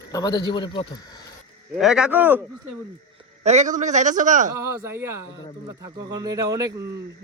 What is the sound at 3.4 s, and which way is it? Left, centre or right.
A man's voice, right.